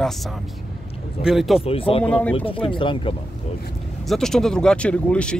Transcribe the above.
Nas samih. Bili to komunalni problemi? Strankama. Zato što onda drugačije reguliše.